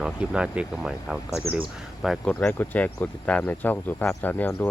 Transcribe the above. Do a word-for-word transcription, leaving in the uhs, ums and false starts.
เนาะคลิปหน้าเจอกันใหม่ครับก็อย่าลืมไปกดไลค์กดแชร์กดติดตามในช่องสุภาพชาแนลด้วย